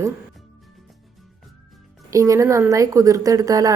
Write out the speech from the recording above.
ഇങ്ങനെ നന്നായി കുതിർത്തെടുത്താലാണ്.